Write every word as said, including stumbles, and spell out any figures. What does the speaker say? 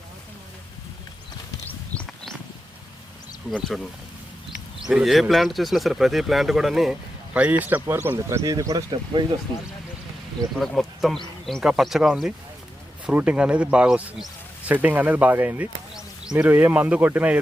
ఇదిగోండి చూడండి, మీరు ఏ ప్లాంట్ చూసినా సరే ప్రతి ప్లాంట్ కూడా పై స్టెప్ వరకు ఉంది. ప్రతిదీ కూడా స్టెప్ వైజ్ వస్తుంది. మనకు మొత్తం ఇంకా పచ్చగా ఉంది. ఫ్రూటింగ్ అనేది బాగా వస్తుంది. సెట్టింగ్ అనేది బాగా అయింది. మీరు ఏ మందు కొట్టినా.